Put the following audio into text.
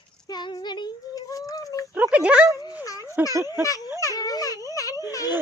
रुक जा।